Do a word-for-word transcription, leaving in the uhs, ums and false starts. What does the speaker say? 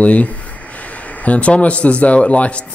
And it's almost as though it likes.